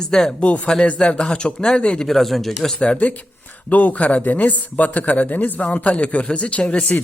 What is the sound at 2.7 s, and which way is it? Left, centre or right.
A man's voice, left.